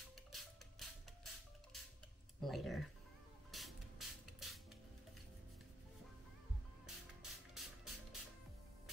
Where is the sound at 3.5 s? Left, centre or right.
Centre.